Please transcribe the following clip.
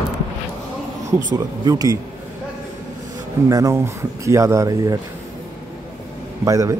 खूबसूरत beauty, nano की याद आ रही है। By the way.